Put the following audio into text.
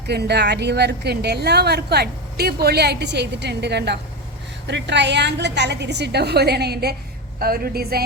ഉണ്ട്, ആരി വർക്ക് ഉണ്ട്, എല്ലാ വർക്കും അടിപൊളിയായിട്ട് ചെയ്തിട്ടുണ്ട്. കണ്ടോ, ഒരു ട്രയാങ്കിൾ തല തിരിച്ചിട്ട പോലെയാണ് അതിന്റെ ഒരു ഡിസൈൻ.